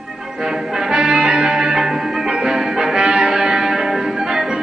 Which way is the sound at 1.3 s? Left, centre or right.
Centre.